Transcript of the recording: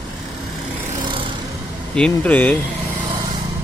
இன்று.